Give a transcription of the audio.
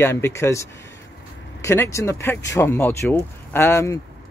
Again, because connecting the Pektron module,